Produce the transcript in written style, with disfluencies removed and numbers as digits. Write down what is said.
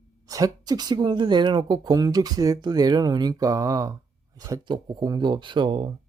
색즉시공도 내려놓고 공즉시색도 내려놓으니까 색도 없고 공도 없어.